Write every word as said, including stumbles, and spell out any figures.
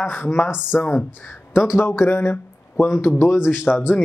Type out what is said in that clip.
armação, tanto da Ucrânia quanto dos Estados Unidos.